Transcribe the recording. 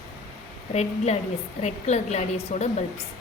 Red gladius, red colour கிளாடியஸோட bulbs.